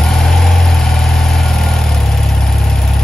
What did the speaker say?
(no speech)